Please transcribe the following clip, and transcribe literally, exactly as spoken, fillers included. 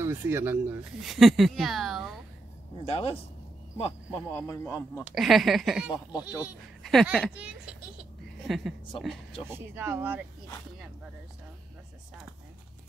វាស៊ីអាហ្នឹងណា No. Dallas មកមកមកមកមកមកបោះបោះចូល I didn't eat. សុំចូល She's not allowed to eat peanut butter, so that's a sad thing.